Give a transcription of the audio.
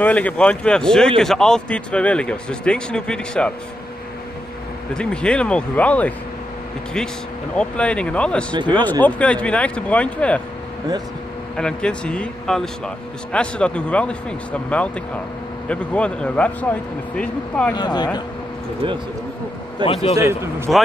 Vriewillige brandweer zeuke ze altied vriewilligers. Dus dink ze noe bie dichzelf. Dit liek mich hielemaol geweldig. De kriegs ein opleiding en alles. De weurs opgeleid wie ein echte brandweer. En dan kins se hie aan de slaag. Dus es se dat noe geweldig vinjs, dan meld dich aan. We höbbe gewoon ein website en ein Facebookpagina, hè? Jao, zeker.